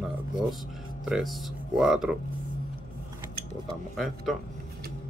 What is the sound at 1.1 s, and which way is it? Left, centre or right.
Speech, centre.